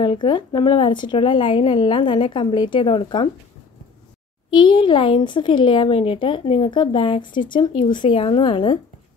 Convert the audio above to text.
നമ്മൾ വരച്ചിട്ടുള്ള ലൈനെല്ലാം തന്നെ കംപ്ലീറ്റ് ചെയ്ത് കൊടുക്കാം. ഈ ഒരു ലൈൻസ് ഫില്ല് ചെയ്യാൻ വേണ്ടിയിട്ട് നിങ്ങൾക്ക് ബാക്ക് സ്റ്റിച്ചും യൂസ് ചെയ്യാവുന്നതാണ്.